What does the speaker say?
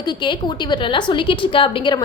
Cake ஊட்டி விடுறலாம் சொல்லிக்கிட்டு இருக்க அப்படிங்கிற.